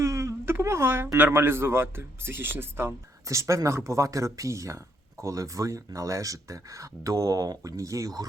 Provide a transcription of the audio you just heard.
Допомагає нормалізувати психічний стан. Це ж певна групова терапія, коли ви належите до однієї групи.